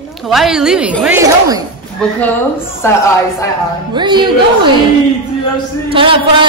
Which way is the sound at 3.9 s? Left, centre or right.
Centre.